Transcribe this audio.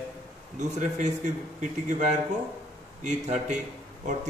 दूसरे फेज की पीटी की वायर को E30 और।